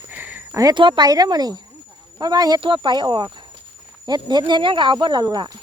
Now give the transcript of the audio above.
เอาเห็ดทั่วไปเด้อมื้อนี้ เพราะว่าเห็ดทั่วไปออก เห็ดหยังก็เอาเบิดละลูกล่ะ